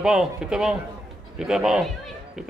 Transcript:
Ball. Get the ball. Get that ball. Get